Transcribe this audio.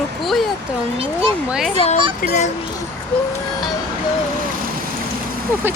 Друкує, тому ми завтра в школу. Ну, хоч